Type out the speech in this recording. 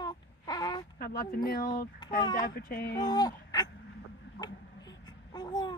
Had lots of milk, had a diaper change.